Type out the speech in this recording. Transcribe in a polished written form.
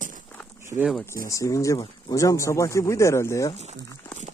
Şuraya bak ya, sevince bak. Hocam sabahki buydu herhalde ya.